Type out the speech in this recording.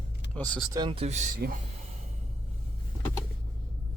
Асистенти всі.